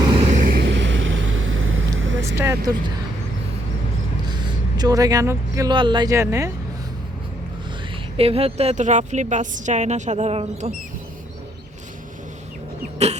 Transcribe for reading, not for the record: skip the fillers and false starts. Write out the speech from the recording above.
বাসটা এত জোরে কেন গেল আল্লাহ জানে। এভাবে তো এত রাফলি বাস যায় না সাধারণত।